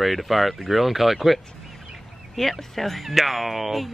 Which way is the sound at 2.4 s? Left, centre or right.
Centre.